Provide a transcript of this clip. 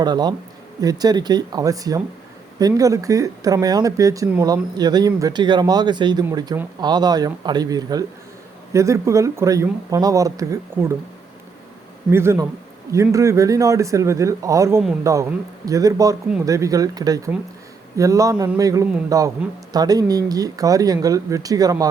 படலாம். எச்சரிக்கை அவசியம். பெண்களுக்கு திறமையான பேச்சின் மூலம் எதையும் வெற்றிகரமாக செய்து முடிக்கும் ஆதாயம் அடைவீர்கள். எதிர்ப்புகள் குறையும். பணவரத்து கூடும். மிதுனம். இன்று வெளிநாடு செல்வதில் ஆர்வம் உண்டாகும். எதிர்பார்க்கும் உதவிகள் கிடைக்கும். எல்லா நன்மைகளும் உண்டாகும். தடை நீங்கி காரியங்கள் வெற்றிகரமாக.